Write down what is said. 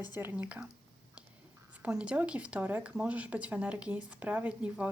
Października. W poniedziałek i wtorek możesz być w energii sprawiedliwości.